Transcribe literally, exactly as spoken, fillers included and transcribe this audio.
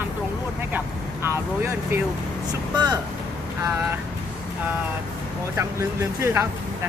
ตรงรุ่นให้กับอ่า Royal Enfield Super อ่า อ่าโอ้จำลืมลืมชื่อครับนะ